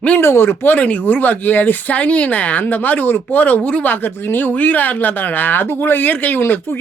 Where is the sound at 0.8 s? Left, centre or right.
Left.